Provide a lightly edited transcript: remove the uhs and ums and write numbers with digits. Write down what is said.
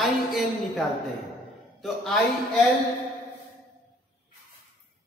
IL निकालते हैं। तो IL।